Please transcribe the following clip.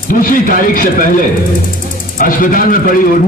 दूसरी तारीख से पहले अस्पताल में पड़ी।